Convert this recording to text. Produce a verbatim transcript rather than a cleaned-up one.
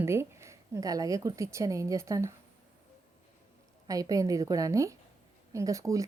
ఇంకా అలాగే కుట్టించాను, ఏం చేస్తాను, అయిపోయింది ఇది కూడా. ఇంకా స్కూల్.